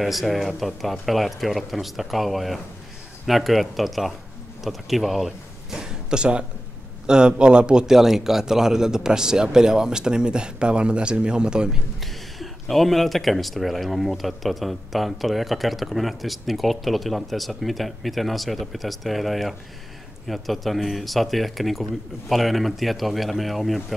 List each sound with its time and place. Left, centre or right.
0.0 s speech: centre
7.8 s speech: centre
12.0 s speech: centre